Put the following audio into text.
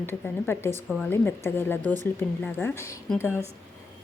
కానీ పట్టేసుకోవాలి మెత్తగా ఇలా దోశల పిండిలాగా. ఇంకా.